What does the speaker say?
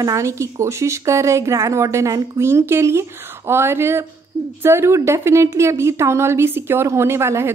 बनाने की कोशिश कर रहे हैं grand warden and queen के लिए। और ज़रूर डेफिनेटली अभी टाउन हॉल भी सिक्योर होने वाला है।